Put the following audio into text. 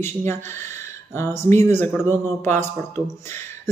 Рішення зміни закордонного паспорту.